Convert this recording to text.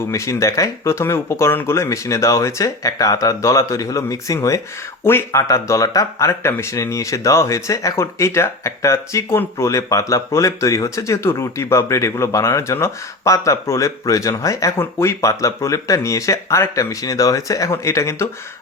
Machine দেখাই। প্রথমে উপকরণগুলো মেশিনে দেওয়া হয়েছে, একটা আটার দলা তৈরি হলো মিক্সিং হয়ে, ওই আটার দলাটা আরেকটা মেশিনে নিয়ে এসে দেওয়া হয়েছে। এখন এইটা একটা চিকন প্রলেপ, পাতলা প্রলেপ তৈরি হচ্ছে, যেহেতু রুটি বা ব্রেড এগুলো বানানোর জন্য পাতলা প্রলেপ প্রয়োজন হয়। এখন ওই পাতলা প্রলেপটা নিয়ে এসে আরেকটা মেশিনে দেওয়া হয়েছে। এখন এটা কিন্তু